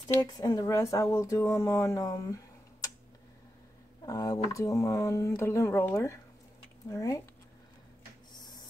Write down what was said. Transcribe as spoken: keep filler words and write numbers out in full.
Sticks, and the rest I will do them on um I will do them on the lint roller. All right.